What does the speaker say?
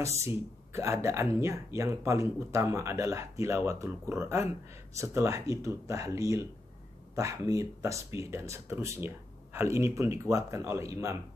Keadaannya yang paling utama adalah tilawatul Quran, setelah itu tahlil, tahmid, tasbih, dan seterusnya. Hal ini pun dikuatkan oleh Imam.